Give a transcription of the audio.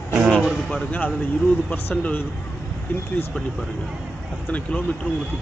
எவ்வளோ வருது பாருங்கள். அதில் 20% இன்க்ரீஸ் பண்ணி பாருங்கள், அத்தனை கிலோமீட்டர் உங்களுக்கு.